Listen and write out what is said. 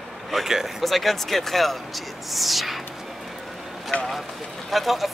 Okay. بس I can't skate خيال.